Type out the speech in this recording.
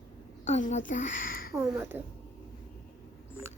Olmadı. Olmadı.